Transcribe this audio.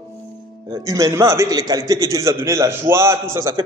Humainement, avec les qualités que Dieu les a données, la joie, tout ça, ça fait.